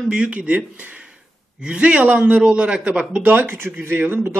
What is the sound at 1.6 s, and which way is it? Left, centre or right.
Speech, centre.